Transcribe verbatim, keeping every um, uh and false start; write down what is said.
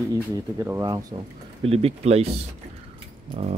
Easy to get around, so really big place. Uh,